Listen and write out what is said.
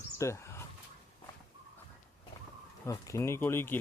Kinnigoli.